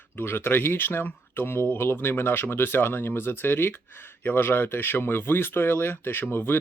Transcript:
Дуже трагічним. Тому головними нашими досягненнями за цей рік я вважаю те, що ми вистояли, те, що ми